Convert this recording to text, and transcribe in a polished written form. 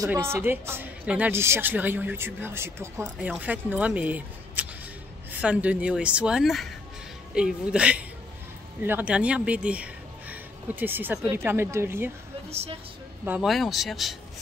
Et les CD. Léna, elle dit cherche le rayon youtubeur. Je dis pourquoi? Et en fait, Noam est fan de Neo et Swan et il voudrait leur dernière BD. Écoutez, si ça peut lui permettre de lire. Bah ouais, on cherche.